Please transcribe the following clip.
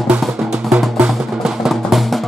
(no speech)